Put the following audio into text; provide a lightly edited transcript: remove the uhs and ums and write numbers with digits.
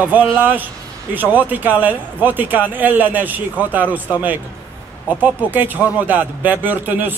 A vallás és a Vatikán ellenesség határozta meg. A papok egyharmadát bebörtönözték.